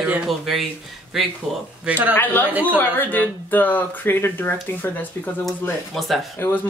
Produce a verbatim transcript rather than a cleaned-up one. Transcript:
Lyrical, very, very cool. Very I love whoever did the creator directing for this because it was lit. Most def. It was.